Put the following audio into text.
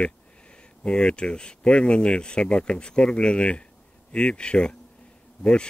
Пойманы, собакам скормлены, и все. Больше.